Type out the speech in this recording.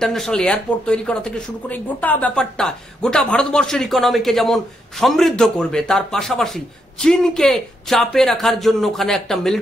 International airport তৈরি করা থেকে শুরু করে এই গোটা ব্যাপারটা গোটা ভারতবর্ষের ইকোনমিকে যেমন সমৃদ্ধ করবে, তার পাশাপাশি চীনকে চাপে রাখার জন্য ওখানে একটা।